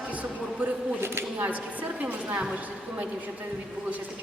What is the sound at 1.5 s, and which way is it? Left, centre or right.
Speech, right.